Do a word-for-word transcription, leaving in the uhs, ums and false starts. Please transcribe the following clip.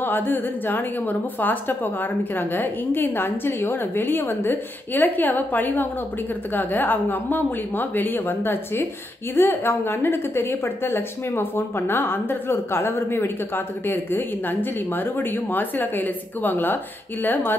அது இதுன்னு ஜானகி அம்மா ரொம்ப ஃபாஸ்ட்டாக போக ஆரம்பிக்கிறாங்க. இங்கே இந்த அஞ்சலியோ நான் வெளியே வந்து இலக்கியாவை பழி வாங்கணும் அப்படிங்கிறதுக்காக அவங்க அம்மா மூலியமா வெளியே வந்தாச்சு. இது அவங்க அண்ணனுக்கு தெரியப்படுத்த லட்சுமி அம்மா ஃபோன் பண்ணா அந்த இடத்துல ஒரு கலவரமே வெடிக்க காத்துக்கிட்டே இருக்கு. இந்த அஞ்சலி மறுபடியும் மாசிலா கையில சிக்குவாங்களா இல்ல?